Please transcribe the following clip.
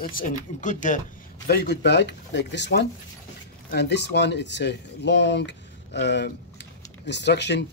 It's in good, very good bag like this one. And this one, it's a long instruction.